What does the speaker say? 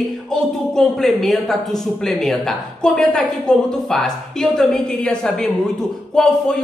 Ou tu complementa, tu suplementa? Comenta aqui como tu faz. E eu também queria saber muito qual foi